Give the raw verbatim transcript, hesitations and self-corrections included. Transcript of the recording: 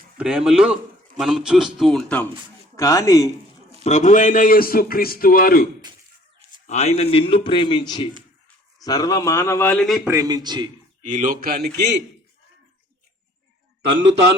ప్రేమలు మనం చూస్తూ ఉంటాం. కానీ ప్రభు అయిన యేసుక్రీస్తు వారు ఆయన నిన్ను ప్రేమించి, సర్వ మానవాళిని ప్రేమించి, ఈ లోకానికి తన్ను తాను.